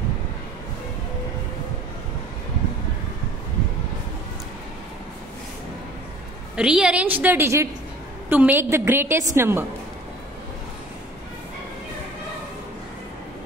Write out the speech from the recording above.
Rearrange the digit to make the greatest number.